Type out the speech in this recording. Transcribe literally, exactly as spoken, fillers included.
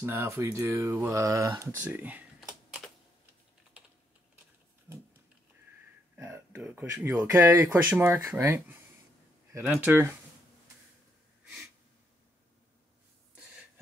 Now if we do, uh, let's see, uh, do a question, you okay, question mark, right? Hit enter.